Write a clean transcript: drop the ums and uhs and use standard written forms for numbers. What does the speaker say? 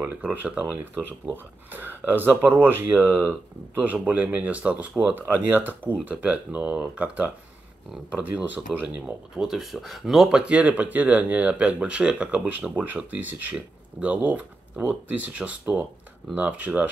Короче, там у них тоже плохо. Запорожье тоже более-менее статус-кво. Они атакуют опять, но как-то продвинуться тоже не могут. Вот и все. Но потери, они опять большие, как обычно, больше 1000 голов. Вот 1100 на вчерашний.